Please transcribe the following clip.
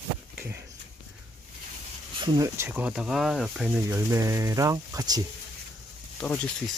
이렇게 순을 제거하다가 옆에 있는 열매랑 같이 떨어질 수 있습니다.